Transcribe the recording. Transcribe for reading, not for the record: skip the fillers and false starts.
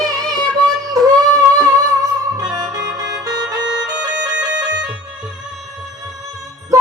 বন্ধু।